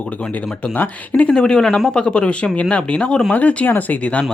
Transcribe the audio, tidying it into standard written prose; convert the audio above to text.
கொடுக்க வேண்டியது மட்டும்தான். இன்னைக்கு இந்த வீடியோவில் நம்ம பார்க்க போகிற விஷயம் என்ன அப்படின்னா, ஒரு மகிழ்ச்சியான செய்தி தான்.